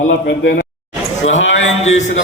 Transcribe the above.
మళ్ళా పెద్ద సహాయం చేసిన.